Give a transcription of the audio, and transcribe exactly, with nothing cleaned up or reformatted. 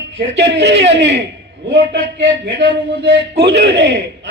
ಕ್ಷತ್ರಿಯನೇ. ಓಟಕ್ಕೆ ಬೆದರುವುದೇ ಕುದುರೆ.